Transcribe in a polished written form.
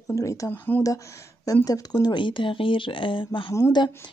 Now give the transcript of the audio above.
بتكون رؤيتها محمودة وامتى بتكون رؤيتها غير محمودة.